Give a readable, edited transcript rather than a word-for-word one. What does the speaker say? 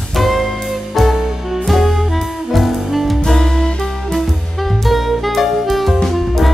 (no speech)